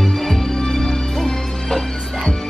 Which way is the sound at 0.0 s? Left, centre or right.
Centre.